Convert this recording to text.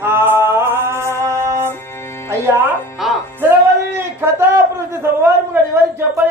అయ్యా, నిరవలి కథా ప్రతి సభవారముగా వివరించి చెప్ప.